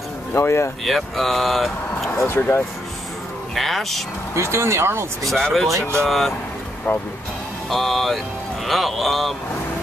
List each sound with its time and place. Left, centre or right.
0.4 s speech: left
0.8 s speech: centre
2.1 s speech: left
3.5 s speech: centre
4.4 s speech: right
5.3 s speech: centre
5.7 s speech: right
6.0 s speech: centre
6.9 s speech: left
7.7 s speech: centre